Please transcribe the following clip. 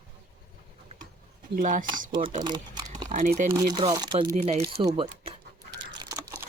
Glass bottle आहे आणि त्यांनी ड्रॉप पण दिला आहे सोबत.